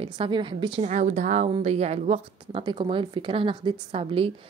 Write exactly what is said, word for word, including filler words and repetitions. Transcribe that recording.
صافي ما حبيتش نعاودها ونضيع الوقت، نعطيكم غير الفكرة. هنا خديت الصابلي.